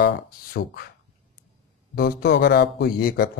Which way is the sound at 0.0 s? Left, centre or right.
Left.